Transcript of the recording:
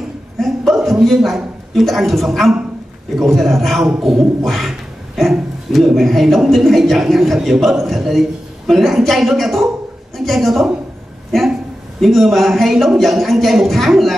Bớt thực phẩm dương lại, chúng ta ăn thực phẩm âm thì cụ thể là rau củ quả. Những người mà hay nóng tính hay giận ăn thịt nhiều bớt ăn thịt ra đi, mà nó ăn chay nữa càng tốt, ăn chay càng tốt nhé. Những người mà hay nóng giận ăn chay một tháng là.